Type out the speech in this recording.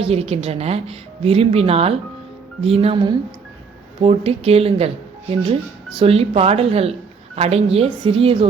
இருக்கின்றன. விரும்பினால் தினமும் போட்டு கேளுங்கள் என்று சொல்லி பாடல்கள் அடங்கிய சிறியதொரு.